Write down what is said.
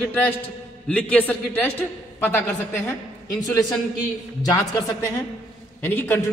Test, leakage circuit test पता कर सकते हैं, इंसुलेशन की जांच कर सकते हैं, यानी कि।